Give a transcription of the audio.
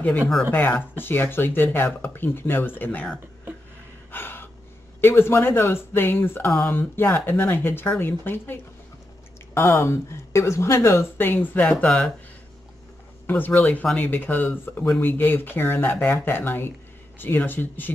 Giving her a bath, she actually did have a pink nose in there. It was one of those things, yeah, and then I hid Charlie in plain sight. It was one of those things that was really funny because when we gave Karen that bath that night, you know, she